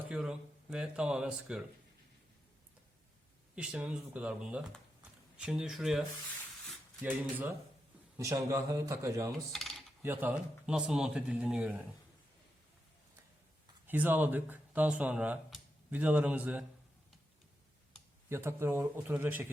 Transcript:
Takıyorum ve tamamen sıkıyorum. İşlemimiz bu kadar bunda. Şimdi şuraya yayımıza nişangahı takacağımız yatağın nasıl monte edildiğini görelim. Hizaladıktan sonra vidalarımızı yataklara oturacak şekilde.